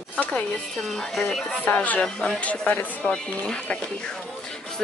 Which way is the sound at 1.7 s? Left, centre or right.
Left.